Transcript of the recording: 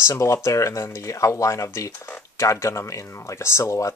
Symbol up there, and then the outline of the God Gundam in like a silhouette.